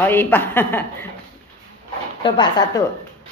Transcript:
Oh iya, Pak. Coba satu.